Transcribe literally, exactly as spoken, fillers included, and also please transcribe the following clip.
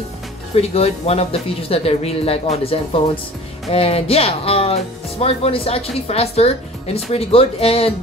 It's pretty good. One of the features that I really like on the Zenfones. And yeah, uh, the smartphone is actually faster and it's pretty good. And